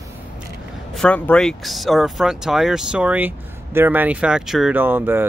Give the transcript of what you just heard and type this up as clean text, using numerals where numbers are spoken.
Front brakes, or front tires, sorry, they're manufactured on the